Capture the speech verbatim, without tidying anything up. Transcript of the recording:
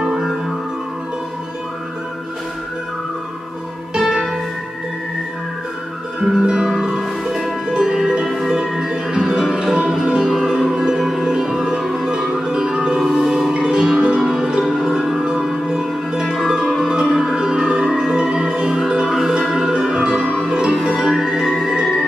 (no speech)